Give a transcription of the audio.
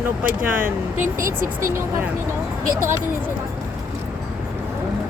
Ano pa dyan? 28.16 yung half nila. Dito ate sila.